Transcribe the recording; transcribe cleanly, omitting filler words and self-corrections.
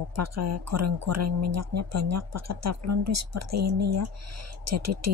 Pakai goreng-goreng minyaknya banyak, pakai teflon tuh seperti ini ya. Jadi di